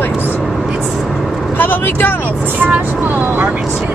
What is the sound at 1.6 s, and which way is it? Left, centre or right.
Vehicle, left.